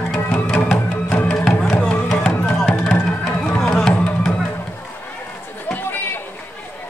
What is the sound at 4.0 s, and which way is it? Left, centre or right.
Music, left.